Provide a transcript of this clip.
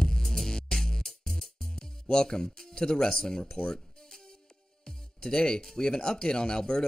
Welcome to the Wrestling Report. Today, we have an update on Alberto